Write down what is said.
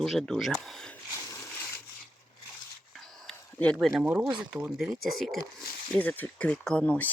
Дуже-дуже. Якби не морози, то вон, дивіться, скільки лізе квітконосів.